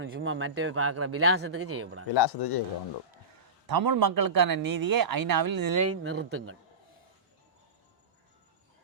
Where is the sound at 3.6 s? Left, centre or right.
Right.